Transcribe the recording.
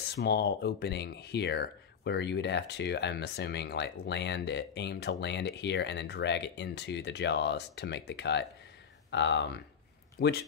Small opening here where you would have to, I'm assuming, like land it, aim to land it here and then drag it into the jaws to make the cut. Which